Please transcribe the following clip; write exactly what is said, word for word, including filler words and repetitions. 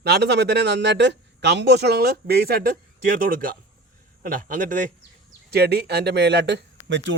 നടുന്ന സമയത്ത് തന്നെ നന്നായിട്ട് കമ്പോസ്റ്റ് വളങ്ങൾ ബേസായിട്ട് ചേർത്ത് കൊടുക്കുക. കണ്ടാ? എന്നിട്ട് ദേ ചെടി അതിന്റെ മേലായിട്ട് വെച്ച്.